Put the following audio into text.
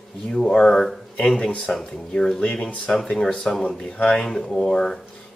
You are ending something. You're leaving something or someone behind, or